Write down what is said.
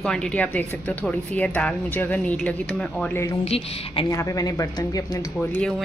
Quantity आप देख सकते हो थोड़ी सी है दाल, मुझे अगर नीड लगी तो मैं और ले लूँगी। एंड यहाँ पे मैंने बर्तन भी अपने धो लिए हुए।